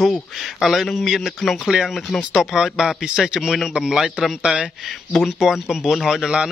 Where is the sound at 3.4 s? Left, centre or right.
Centre.